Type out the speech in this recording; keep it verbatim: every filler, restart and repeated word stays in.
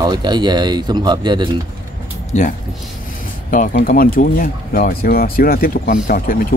Hội trở về sum họp gia đình. Dạ. Rồi con cảm ơn chú nhé. Rồi xíu xíu là tiếp tục con trò chuyện với chú.